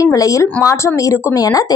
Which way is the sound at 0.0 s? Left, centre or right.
Left.